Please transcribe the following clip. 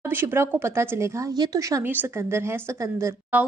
अब शिब्रा को पता चलेगा ये तो शामिर सिकंदर है, सिकंदर।